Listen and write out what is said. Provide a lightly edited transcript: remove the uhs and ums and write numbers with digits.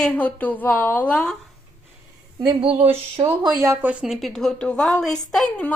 Не готувала, не було з чого, якось не підготувались, та й нема.